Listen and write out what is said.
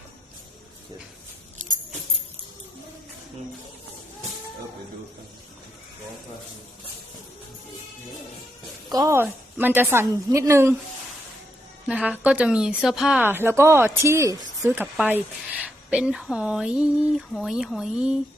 เออไปดูกัน ก็มันจะสั่นนิดนึงนะคะ ก็จะมีเสื้อผ้าแล้วก็ที่ซื้อกลับไป เป็นหอย หอย หอย